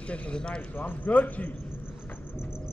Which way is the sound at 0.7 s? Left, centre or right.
Left.